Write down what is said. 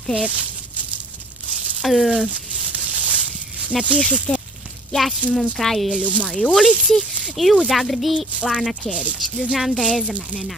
Napišite ja sam u mom kraju ili u mojoj ulici i u zagradi Lana Kerić, da znam da je za mene.